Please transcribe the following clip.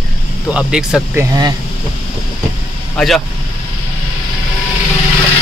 तो आप देख सकते हैं, आजा।